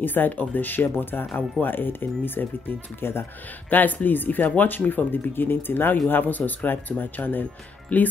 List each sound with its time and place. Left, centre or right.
0.0 s speech: left
3.7 s speech: left